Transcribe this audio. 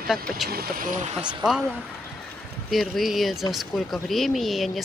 Так почему-то плохо спала. Впервые за сколько времени я не